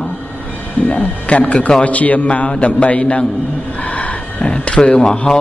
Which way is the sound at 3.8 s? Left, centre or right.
Left.